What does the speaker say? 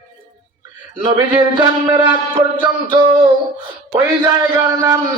নবীজির জন্মের আগ পর্যন্ত ওই জায়গার নাম।